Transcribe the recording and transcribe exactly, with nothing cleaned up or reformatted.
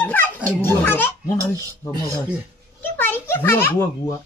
ଆରେ ଗୁଆ ଗୁଆ ମୁଁ ନାଇଁ। ଗୁଆ ଗୁଆ ଗୁଆ।